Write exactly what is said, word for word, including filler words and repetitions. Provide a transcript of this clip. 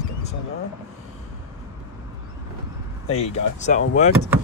There you go. So that one worked.